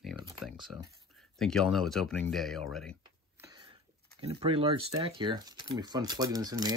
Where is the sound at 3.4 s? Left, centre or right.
Centre.